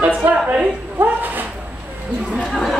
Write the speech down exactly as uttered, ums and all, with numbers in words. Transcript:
Let's clap. Ready? Clap.